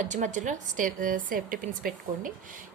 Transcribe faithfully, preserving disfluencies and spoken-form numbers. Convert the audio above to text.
మధ్య మధ్యలో stay safety pins పెట్టుకోండి.